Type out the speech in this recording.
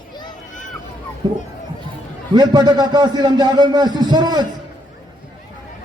वेद पाठक काका असतील, आमच्या आगामी असतील, सर्वच.